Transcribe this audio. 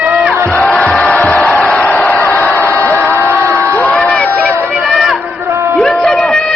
구호를 외치겠습니다. 윤석열은!